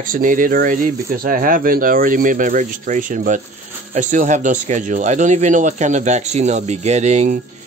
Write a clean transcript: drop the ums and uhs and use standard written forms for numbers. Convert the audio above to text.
Vaccinated already? Because I haven't. I already made my registration, but I still have no schedule. I don't even know what kind of vaccine I'll be getting.